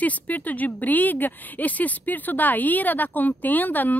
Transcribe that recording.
Espírito de briga, esse espírito da ira, da contenda,